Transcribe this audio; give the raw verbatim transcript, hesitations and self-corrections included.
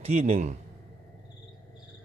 ที่หนึ่ง